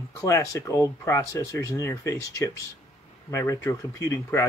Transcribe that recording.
Classic old processors and interface chips for my retrocomputing project.